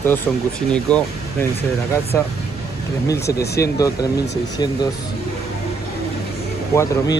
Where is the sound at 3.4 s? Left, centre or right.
Left.